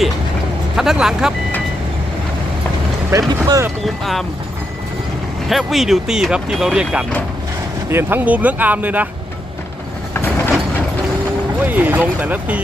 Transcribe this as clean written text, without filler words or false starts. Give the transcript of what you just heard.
คันข้างหลังครับ เป็น ripper boom arm heavy duty ครับที่เราเรียกกัน เปลี่ยนทั้งบูมทั้ง arm เลยนะ โอ้ย ลงแต่ละที